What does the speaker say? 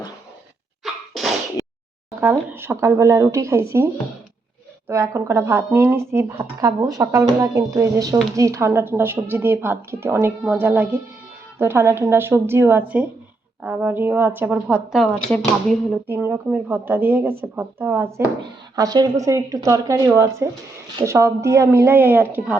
সকালবেলা রুটি খাইছি, তো এখন কটা ভাত নিয়ে নিছি, ভাত খাবো। সকালবেলা কিন্তু এই যে সবজি, ঠান্ডা ঠান্ডা সবজি দিয়ে ভাত খেতে অনেক মজা লাগে। তো ঠান্ডা ঠান্ডা সবজিও আছে, আবার ইয়েও আছে, আবার ভর্তাও আছে। ভাবি হলো 3 রকমের ভর্তা দিয়ে গেছে, ভর্তাও আছে, হাঁসের গোসের একটু তরকারিও আছে। তো সব দিয়ে মিলাই আর কি ভাত।